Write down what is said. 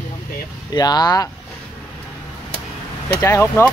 Dạ. Cái trái thốt nốt.